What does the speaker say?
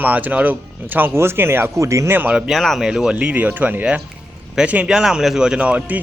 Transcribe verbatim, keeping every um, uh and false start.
မှာကျွန်တော်တို့ချောင်း gold skin တွေကအခုဒီနှစ်မှာတော့ပြန်လာမယ်လို့ leak တွေရောထွက်နေတယ်ဘယ်ချိန်ပြန်လာမလဲဆိုတော့ကျွန်တော်အတိ